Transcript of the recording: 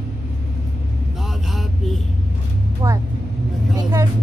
Not happy. What? Because